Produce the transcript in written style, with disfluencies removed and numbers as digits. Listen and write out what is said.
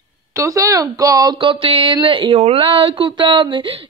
Tuossa on krokotiili, iholla kutani.